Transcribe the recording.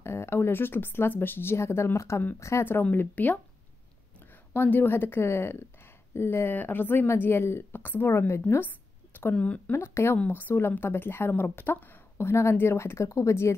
اولا جوج البصلات باش تجي هكذا المرقه خاثره وملبيه. ونديروا هذاك الرزيمه ديال القزبر والمعدنوس تكون منقيه ومغسوله من طبيعة الحال ومربطه. وهنا غندير واحد الكركوبه ديال.